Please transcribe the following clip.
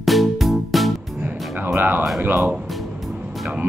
大家好啦，我係 Vic 佬。咁。